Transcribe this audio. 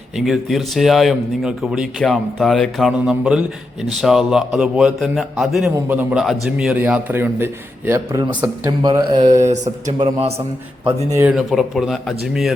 എങ്കിൽ തീർച്ചയായും നിങ്ങൾക്ക് വിളിക്കാം താഴെ കാണുന്ന നമ്പറിൽ ഇൻഷാ അല്ലാഹ്. അതുപോലെ തന്നെ അതിനു മുമ്പ് നമ്മുടെ അജ്മീർ യാത്രയുണ്ട്. സെപ്റ്റംബർ മാസം 17-ന് പുറപ്പെടുന്ന അജ്മീർ.